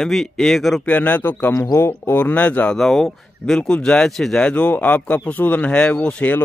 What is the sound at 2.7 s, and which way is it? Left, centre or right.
Speech, centre.